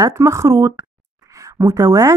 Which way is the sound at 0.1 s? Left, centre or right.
Right.